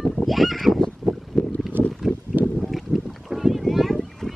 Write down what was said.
Yes!